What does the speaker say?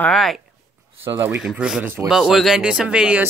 Alright. So that we can prove that his voice. But we're gonna do some videos.